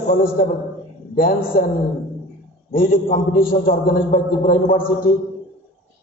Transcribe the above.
College level dance and music competitions organized by Tripura University.